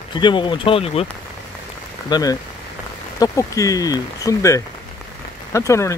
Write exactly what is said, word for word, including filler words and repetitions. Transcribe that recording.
두 개 먹으면 천 원이고요. 그 다음에 떡볶이 순대 삼천 원인데.